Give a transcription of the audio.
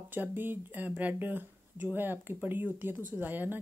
जब भी ब्रेड जो है आपकी पड़ी होती है तो उसे ज़ाया ना।